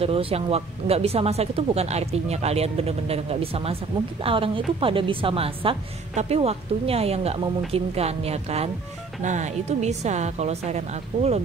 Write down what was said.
Terus yang nggak bisa masak itu bukan artinya kalian bener-bener nggak bisa masak. Mungkin orang itu pada bisa masak, tapi waktunya yang nggak memungkinkan ya kan. Nah itu bisa, kalau saran aku.